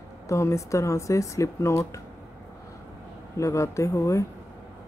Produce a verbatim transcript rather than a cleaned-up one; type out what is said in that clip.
तो हम इस तरह से स्लिप not लगाते हुए।